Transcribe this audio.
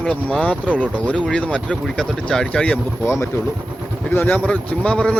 മാത്രമേ ഉള്ളൂ കേട്ടോ. ഒരു കുഴിയിൽ നിന്ന് മറ്റൊരു കുഴിക്കകത്തോട്ട് ചാടി ചാടി നമുക്ക് പോകാൻ പറ്റുള്ളൂ. എനിക്ക് ഞാൻ ചുമ്മാ പറയുന്നത്.